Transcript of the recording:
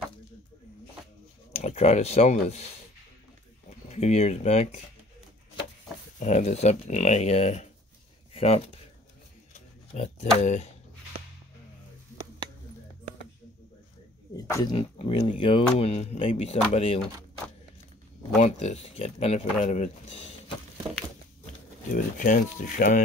I tried to sell this a few years back. I had this up in my shop, but it didn't really go, and maybe somebody will want this, get benefit out of it, give it a chance to shine.